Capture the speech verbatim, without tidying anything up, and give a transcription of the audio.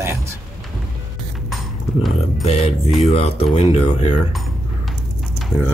That. Not a bad view out the window here.